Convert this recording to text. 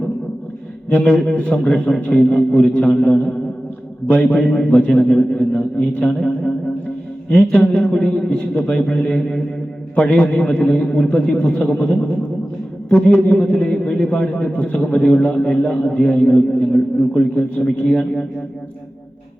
ഞങ്ങൾ സംപ്രേഷണം ചെയ്യുന്ന ഒരു ചാനലാണ് ബൈബിൾ വചനങ്ങൾ എന്ന ഈ ചാനൽ. ഈ ചാനലിൽ കൂടി വിശുദ്ധ ബൈബിളിലെ പഴയ നിയമത്തിലെ ഉൽപ്പത്തി പുസ്തകം മുതൽ പുതിയ നിയമത്തിലെ വെളിപാടിന്റെ പുസ്തകം വരെയുള്ള എല്ലാ അധ്യായങ്ങളും ഞങ്ങൾ ഉൾക്കൊള്ളിക്കാൻ ശ്രമിക്കുകയാണ്.